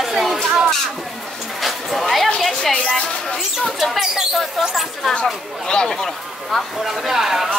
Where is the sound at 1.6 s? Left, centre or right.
Centre.